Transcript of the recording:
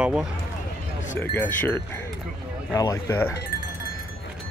See that guy's shirt. I like that.